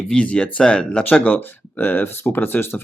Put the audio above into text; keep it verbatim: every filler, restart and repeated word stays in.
Wizję, cel, dlaczego e, współpracujesz z tą.